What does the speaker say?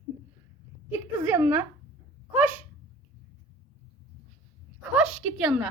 Git kız yanına. Koş. Koş git yanına.